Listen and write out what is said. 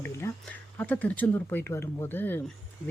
முடியல. அத்தை திருச்செந்தூர் போயிட்டு வரும்போது.